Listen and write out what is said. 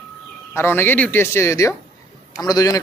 আর অনেকেই ডিউটি এসছে, যদিও আমরা দুজনে।